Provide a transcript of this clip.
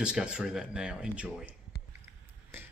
Just go through that now. Enjoy.